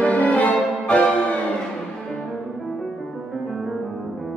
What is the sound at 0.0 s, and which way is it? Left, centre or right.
Music, left.